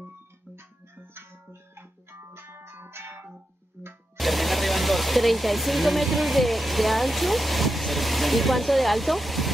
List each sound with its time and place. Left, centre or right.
0.6 s music: right
4.2 s speech: centre